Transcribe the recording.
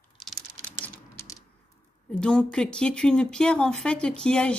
Donc, qui est une pierre en fait qui agit.